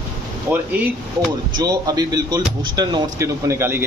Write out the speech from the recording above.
और एक और जो अभी बिल्कुल बूस्टर नोट्स के रूप में निकाली गई।